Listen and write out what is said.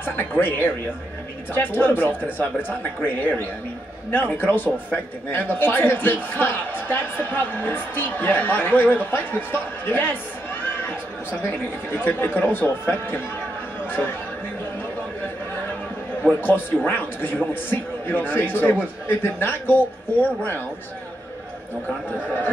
It's not in a great area. I mean, it's a little bit off to the side, but it's not in a great area. I mean, no. And it could also affect him, man. And the fight has been stopped. That's the problem. It's deep. Yeah. All right, wait, wait. The fight's been stopped. Yeah. Yes. It's something. It could also affect him. So, where it costs you rounds because you don't see. You don't see. So it did not go 4 rounds. No contest.